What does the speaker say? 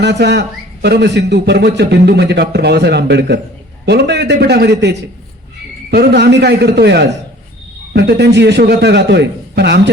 ज्ञानाचा परमसिंधू, परमोच्च बिंदू म्हणजे डॉक्टर बाबासाहेब आंबेडकर. कोलंबिया विद्यापीठामध्ये तेच आहे. परंतु आम्ही काय करतोय आज? फक्त त्यांची यशोगाथा गातोय, पण आमच्या.